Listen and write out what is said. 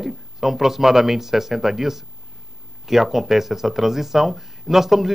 São aproximadamente 60 dias que acontece essa transição. E nós estamos